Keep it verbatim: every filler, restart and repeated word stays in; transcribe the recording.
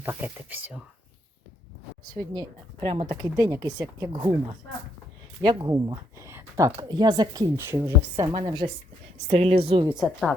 Пакети, все. Сьогодні прямо такий день якийсь, як, як гума. Як гума. Так, я закінчую вже все. У мене вже с- стерилізується так.